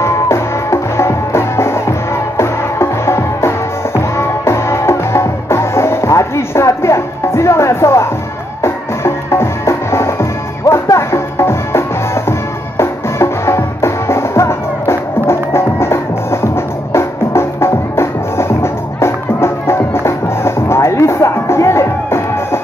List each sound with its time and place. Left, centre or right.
0.0 s music: left